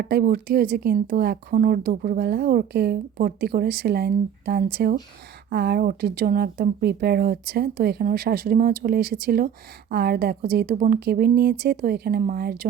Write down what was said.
8টায় ভর্তি হয়েছে, কিন্তু এখন ওর দুপুরবেলা ওকে ভর্তি করে সেলাইন টানছে ও, আর ওটির জন্য একদম প্রিপেয়ার হচ্ছে। তো এখানে ওর শাশুড়ি মাও চলে এসেছিলো। আর দেখো যেহেতু বোন কেবিন নিয়েছে, তো এখানে মায়ের জন্য।